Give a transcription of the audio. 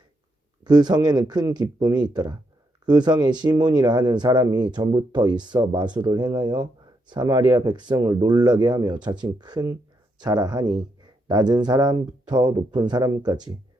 그 성에는 큰 기쁨이 있더라. 그 성에 시몬이라 하는 사람이 전부터 있어 마술을 행하여 사마리아 백성을 놀라게 하며 자칭 큰 자라 하니 낮은 사람부터 높은 사람까지.